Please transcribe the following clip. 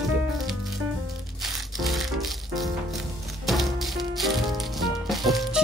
で。こっち。